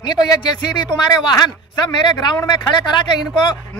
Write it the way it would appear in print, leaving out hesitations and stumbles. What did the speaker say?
नहीं तो ये जेसीबी तुम्हारे वाहन सब मेरे ग्राउंड में खड़े करा के इनको।